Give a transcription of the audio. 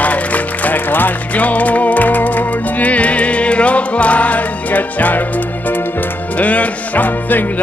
To Glasgow, near old Glasgow town, there's something.